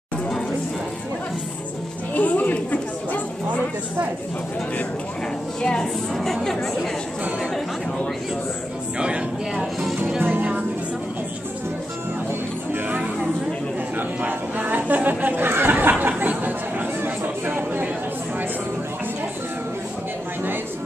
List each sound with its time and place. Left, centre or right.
2.1 s chatter: left
5.6 s a woman's voice: centre
8.9 s music: centre
10.2 s music: right
13.9 s a sound: right